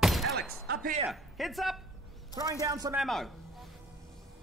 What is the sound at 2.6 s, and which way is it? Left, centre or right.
Speech, centre.